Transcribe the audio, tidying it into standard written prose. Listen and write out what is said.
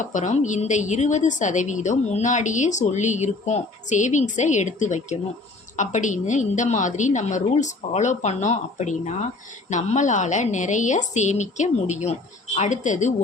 அப்புறம் இந்த 20% முன்னாடியே சொல்லி இருக்கோம், சேவிங்ஸை எடுத்து வைக்கணும் அப்படின்னு. இந்த மாதிரி நம்ம ரூல்ஸ் ஃபாலோ பண்ணோம் அப்படின்னா நம்மளால் நிறைய சேமிக்க முடியும். அடுத்தது.